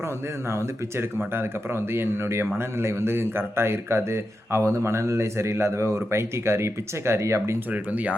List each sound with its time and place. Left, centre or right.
0.5 s speech: right
7.7 s speech: right